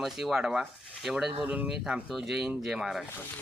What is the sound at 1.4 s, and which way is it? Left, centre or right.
Speech, right.